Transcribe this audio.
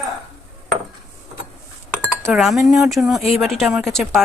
তো রামেন নেওয়ার জন্য এই বাটিটা আমার কাছে।